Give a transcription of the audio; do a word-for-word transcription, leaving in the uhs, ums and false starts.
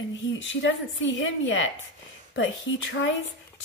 And he, she doesn't see him yet, but he tries